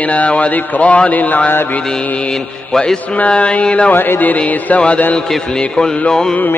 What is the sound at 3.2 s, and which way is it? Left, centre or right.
Speech, centre.